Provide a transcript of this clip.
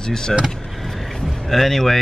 Azusa. Anyway,